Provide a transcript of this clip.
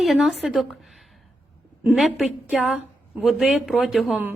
Є наслідок непиття води протягом.